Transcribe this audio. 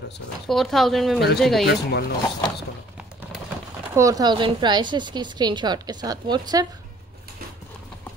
4000 में मिल जाएगा ये। 4000 प्राइस इसकी, स्क्रीनशॉट के साथ व्हाट्सएप।